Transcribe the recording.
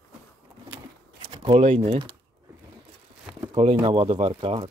Kolejna ładowarka.